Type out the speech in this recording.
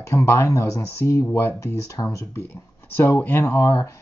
combine those and see what these terms would be. So in our